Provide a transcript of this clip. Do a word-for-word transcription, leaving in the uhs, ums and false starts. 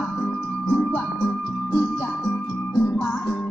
Dua, tiga, empat.